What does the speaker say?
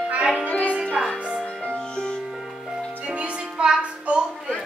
Hide in the music box. The music box opens.